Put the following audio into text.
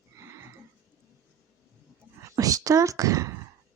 Ось так.